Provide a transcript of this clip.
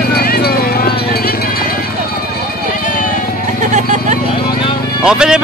On fait des